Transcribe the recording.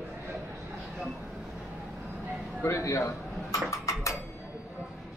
Put it, yeah.